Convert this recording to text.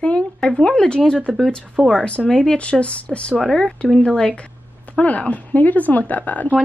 I've worn the jeans with the boots before, so maybe it's just the sweater. Do we need to like, I don't know. Maybe it doesn't look that bad.